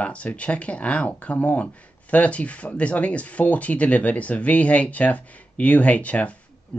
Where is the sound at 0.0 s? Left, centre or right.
Left.